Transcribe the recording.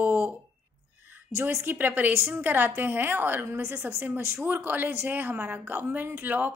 जो इसकी प्रेपरेशन कराते हैं और उनमें से सबसे मशहूर कॉलेज है हमारा गवर्नमेंट लॉ।